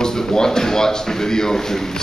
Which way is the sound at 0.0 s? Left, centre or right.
Centre.